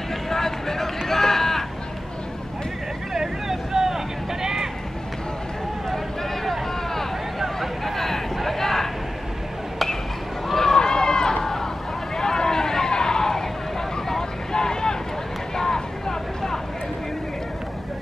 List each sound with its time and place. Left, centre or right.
0.3 s a sound: centre
3.1 s vehicle: centre
6.4 s vehicle: centre
7.3 s a sound: centre
10.5 s run: centre
12.2 s vehicle: centre